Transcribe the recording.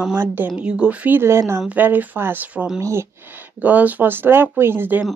Mama dem, you go fit learn am very fast from here, because for slay queens dem.